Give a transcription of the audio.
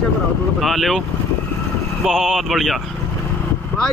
हाँ ले, बहुत बढ़िया।